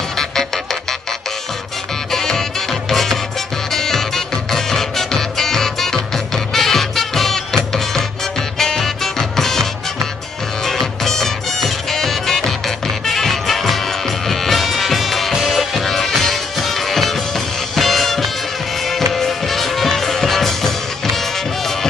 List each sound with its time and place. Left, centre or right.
0.2 s music: centre
2.0 s music: centre